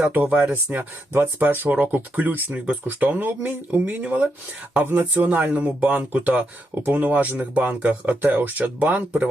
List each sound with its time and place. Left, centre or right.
0.1 s speech: right
6.8 s speech: right